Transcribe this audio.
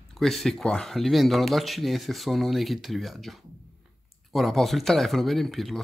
Questi qua li vendono dal cinese, sono nei kit di viaggio. Ora poso il telefono per riempirlo.